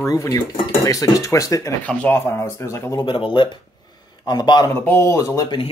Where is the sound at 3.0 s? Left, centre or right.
Left.